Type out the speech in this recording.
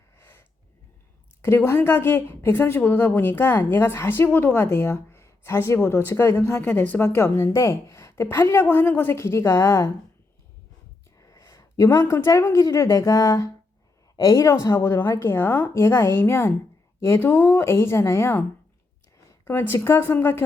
그리고 한 각이 135도다 보니까 얘가 45도가 돼요. 45도, 직각 이등삼각형이 될 수밖에 없는데, 근데 팔이라고 하는 것의 길이가 요만큼 짧은 길이를 내가 A라고 잡아보도록 할게요. 얘가 A면 얘도 A잖아요. 그러면 직각삼각형.